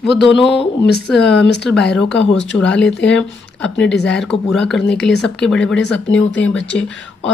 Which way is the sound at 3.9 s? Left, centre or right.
Left.